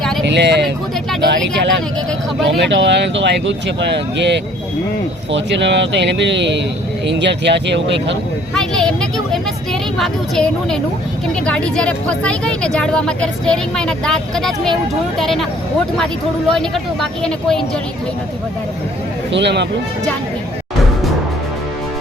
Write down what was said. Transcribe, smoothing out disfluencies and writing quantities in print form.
એટલે અમે ખુદ એટલા ડરી ગયા હતા ગાડી ચાલક ને કે કંઈ ખબર નહીં. ઝોમેટો વાળાને તો વાગ્યું જ છે, પણ જે ફોર્ચ્યુનર વાળો તો એને બી ઇન્જર થયા છે એવું કંઈ ખરું? હા, એટલે એમને કેવું, એમને સ્ટેરિંગ વાગ્યું છે એનું ને એનું, કેમ કે ગાડી જ્યારે ફસાઈ ગઈ ને ઝાડવામાં ત્યારે સ્ટેરિંગમાં એના દાંત કદાચ, મેં એવું જોયું ત્યારે એના હોઠમાંથી થોડું લોહી નીકળતું, બાકી એને કોઈ ઇન્જરી થઈ નથી વધારે. શું નામ આપણું? જાનકી.